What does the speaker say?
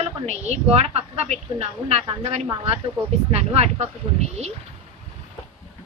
ఉన్నాయి, గోడ పక్కగా పెట్టుకున్నాము. నాకు అందమని మా వారితో కోపిస్తున్నాను, అటు పక్కకు ఉన్నాయి.